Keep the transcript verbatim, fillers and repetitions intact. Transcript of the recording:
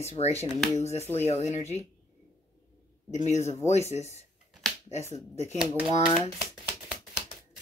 Inspiration and Muse. That's Leo energy. The Muse of Voices. That's the King of Wands.